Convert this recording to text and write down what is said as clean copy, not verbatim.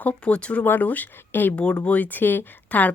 প্রচুর মানুষ এই বোট বইছে। তার।